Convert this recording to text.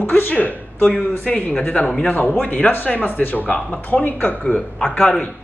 60という製品が出たのを皆さん覚えていらっしゃいますでしょうか。とにかく明るい。